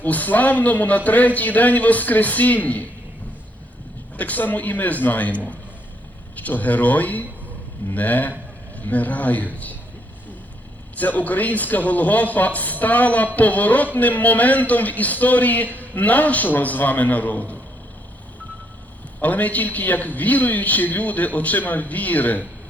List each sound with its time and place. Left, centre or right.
0.0 s a man's voice: left
4.2 s a man's voice: left
10.9 s a man's voice: left
19.2 s a man's voice: left